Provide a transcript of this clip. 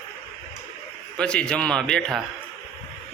પછી જમવા બેઠા.